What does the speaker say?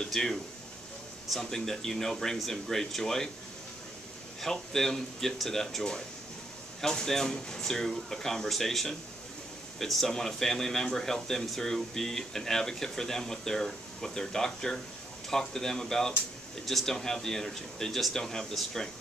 To do something that you know brings them great joy, help them get to that joy. Help them through a conversation. If it's someone, a family member, help them through, be an advocate for them with their doctor. Talk to them about they just don't have the energy. They just don't have the strength.